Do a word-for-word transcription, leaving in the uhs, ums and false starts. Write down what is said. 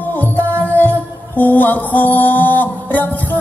กัน หัวคอรับใช้